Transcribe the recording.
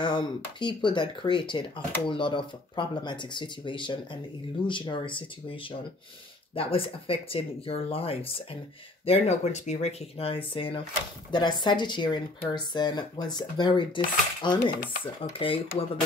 People that created a whole lot of problematic situation and illusionary situation that was affecting your lives, and they're not going to be recognizing that a Sagittarian person was very dishonest, okay? Whoever